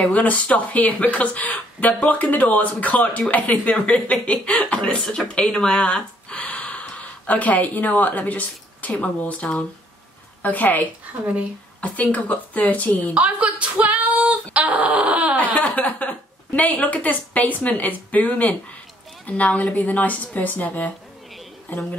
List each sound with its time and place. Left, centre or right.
0.0 s speech: left
13.1 s female singing: right
15.3 s a woman's voice: left